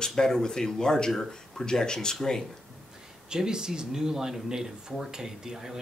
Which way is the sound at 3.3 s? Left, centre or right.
Centre.